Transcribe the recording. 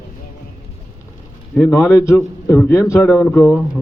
నీ నాలెడ్జ్. ఇప్పుడు గేమ్స్ ఆడావనుకో.